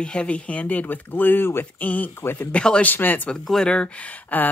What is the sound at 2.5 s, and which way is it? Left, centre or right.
Speech, centre.